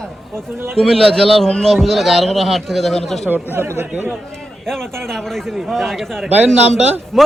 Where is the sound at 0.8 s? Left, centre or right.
Centre.